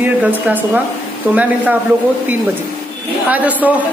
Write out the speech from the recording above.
Girls class होगा। तो मैं मिलता हूँ आप लोगों को 3 बजे। हाय दोस्तों।